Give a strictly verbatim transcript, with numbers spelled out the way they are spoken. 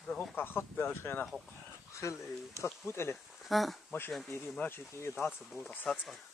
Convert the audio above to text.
ده هو خط بألشخينا حق خل خط بوت إليه. ماشي أنت إيري ماشي تيري دعس بوت ساتس.